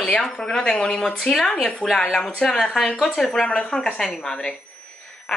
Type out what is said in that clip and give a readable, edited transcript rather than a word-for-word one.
Liamos porque no tengo ni mochila ni el fular. La mochila me la dejan en el coche, el fular me lo dejan en casa de mi madre.